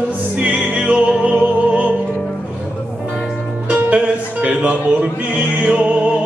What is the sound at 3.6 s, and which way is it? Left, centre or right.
Music, right.